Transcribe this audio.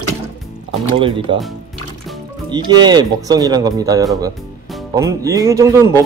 안 먹을 리가. 이게 먹성이란 겁니다, 여러분. 이 정도는.